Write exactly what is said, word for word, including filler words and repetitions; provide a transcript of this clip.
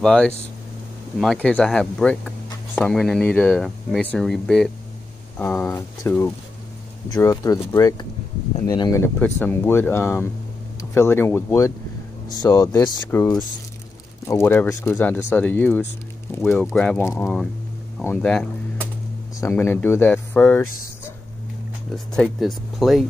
Vise. In my case, I have brick, so I'm gonna need a masonry bit uh, to drill through the brick, and then I'm gonna put some wood, um, fill it in with wood, so this screws or whatever screws I decide to use will grab on, on, on that. So I'm gonna do that first. Let's take this plate.